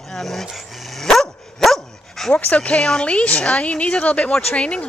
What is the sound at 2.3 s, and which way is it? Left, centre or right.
Speech, left.